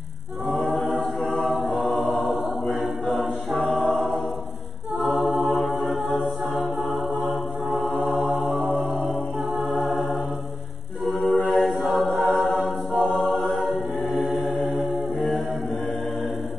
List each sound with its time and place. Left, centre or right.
0.5 s choir: centre
2.7 s music: centre
5.0 s a capella: centre
7.2 s music: centre
8.0 s mantra: centre
9.6 s music: centre
11.1 s a sound: centre
11.5 s a capella: centre